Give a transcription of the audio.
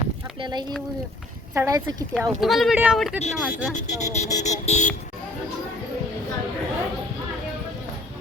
आपल्याला हे चढायचं किती अवघड. तुम्हाला व्हिडिओ आवडतात ना माझं? हो, मग काय.